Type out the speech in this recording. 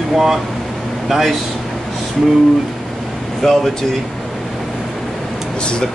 Want nice, smooth, velvety. This is the